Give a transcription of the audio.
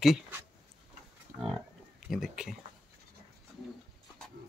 की ये देखिए।